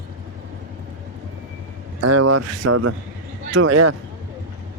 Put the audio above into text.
Ev var sağda. Tüm ev.